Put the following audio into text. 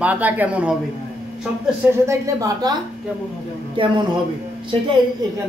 বাটা কেমন হবে, শব্দের শেষে থাকলে বাটা কেমন হবে সেটাই এখানে।